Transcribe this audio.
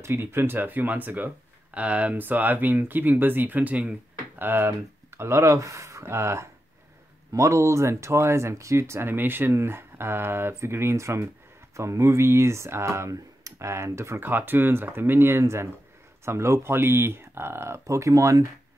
3D printer a few months ago. So I've been keeping busy printing a lot of models and toys and cute animation figurines from movies and different cartoons like the Minions and some low poly Pokemon.